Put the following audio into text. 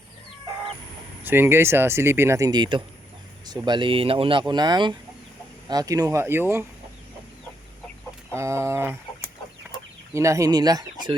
So yun guys, silipin natin dito. So bali nauna ko nang kinuha yung inahin nila. So